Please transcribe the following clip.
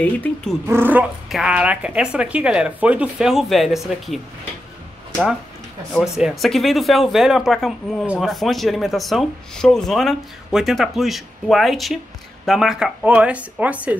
Tem tudo. Caraca, essa daqui, galera, foi do ferro velho, essa daqui. Tá? Essa aqui veio do ferro velho, uma placa, uma fonte de alimentação, showzona, 80 Plus White, da marca OCZ.